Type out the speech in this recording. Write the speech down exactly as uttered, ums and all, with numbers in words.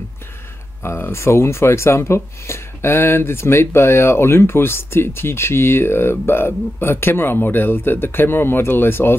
uh, phone, for example. And it's made by uh, Olympus T G uh, camera model. The, the camera model is also